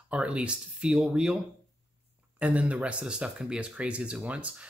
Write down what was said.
or at least feel real. And then the rest of the stuff can be as crazy as it wants.